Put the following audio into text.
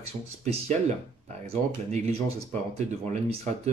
Spéciale, par exemple la négligence à se présenter devant l'administrateur.